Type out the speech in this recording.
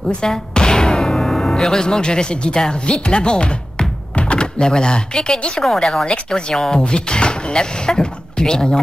Où ça? Heureusement que j'avais cette guitare. Vite, la bombe! La voilà. Plus que 10 secondes avant l'explosion. Bon, vite. 9, Putain, il y en